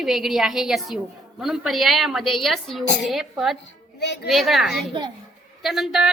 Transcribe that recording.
वेगळी आहे SU, म्हणून पर्यायामध्ये SU हे पद वेगळं आहे. त्यानंतर.